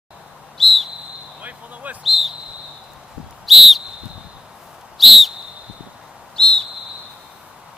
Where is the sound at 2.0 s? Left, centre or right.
Centre.